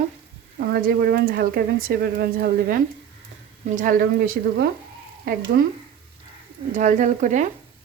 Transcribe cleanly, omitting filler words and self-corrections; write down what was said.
আমরা যে পরিমাণ ঝাল খাবেন সে পরিমাণ ঝাল দেবেন। আমি ঝালটা বেশি দেবো, একদম ঝাল ঝাল করে।